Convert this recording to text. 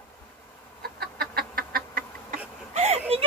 你。